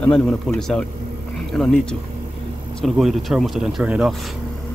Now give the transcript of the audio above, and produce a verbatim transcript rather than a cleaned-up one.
I'm not even gonna pull this out. I don't need to. It's gonna go to the thermostat and turn it off.